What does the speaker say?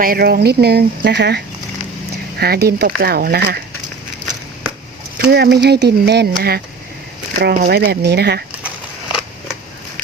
ไปรองนิดนึงนะคะ หาดินเปล่าๆนะคะ เพื่อไม่ให้ดินแน่นนะคะ รองเอาไว้แบบนี้นะคะ